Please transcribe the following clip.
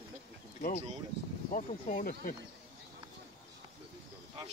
No, bottom corner.